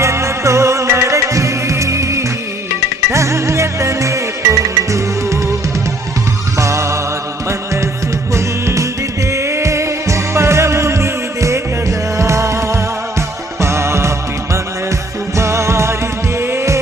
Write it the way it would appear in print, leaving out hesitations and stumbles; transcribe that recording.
ఆయనతో నడచి ధన్యతనే పొందు. మారు మనసు పొందితే పరము నీదే కదా. పాపి మనసు మారితే.